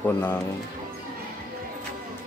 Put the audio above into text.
Po ng.